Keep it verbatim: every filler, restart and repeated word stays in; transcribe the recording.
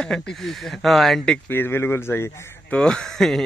Antique piece है। हाँ antique piece, बिल्कुल सही। तो।